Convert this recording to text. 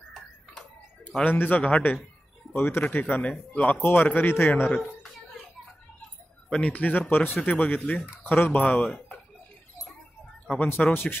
आळंदीचा घाट आहे, पवित्र ठिकाण आहे, लाखो वारकरी इथे येणार आहेत. पण इथली जर परिस्थिती बघितली, खरंच भयावह आहे. आपण सर्व शिक्षक.